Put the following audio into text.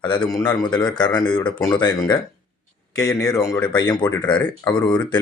அதாவது முன்னாள் முதல்வர் கருணாநிதியோட பொண்ணு தான் இவங்க. KN Nehru அவங்களுடைய பையன் போட்டிடுறாரு. அவர் ஒரு